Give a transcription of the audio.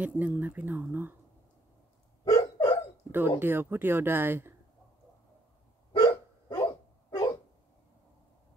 นิดนึงนะพี่น้องเนาะ โดดเดี่ยวผู้เดียวดาย